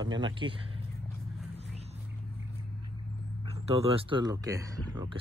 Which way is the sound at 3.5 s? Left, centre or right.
Right.